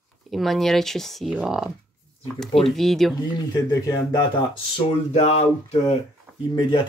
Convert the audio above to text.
in maniera eccessiva Sì, che poi il video. Limited che è andata sold out immediatamente.